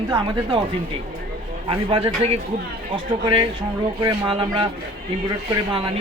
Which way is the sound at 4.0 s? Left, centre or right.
Centre.